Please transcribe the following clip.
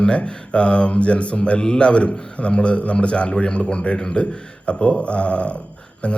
തന്നെ ജെൻസും എല്ലാവരും നമ്മൾ നമ്മുടെ ചാനൽ വഴി നമ്മൾ കൊണ്ടുപോയിട്ടുണ്ട്. അപ്പോൾ നിങ്ങൾ.